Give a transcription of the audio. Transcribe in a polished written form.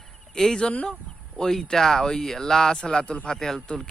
এই জন্য ওইটা ওই লা সালাতুল ফাতিহাতুল।